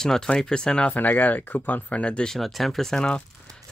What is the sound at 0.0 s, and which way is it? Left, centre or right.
Speech, centre.